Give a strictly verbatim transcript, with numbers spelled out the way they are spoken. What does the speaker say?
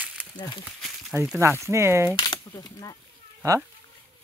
जातो. अरे इथं नाचणे आहे. कुठं नाही. हा.